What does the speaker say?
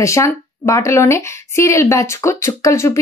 ప్రశాంత్ బాటలోనే serial batch కు చుక్కలు చూపి.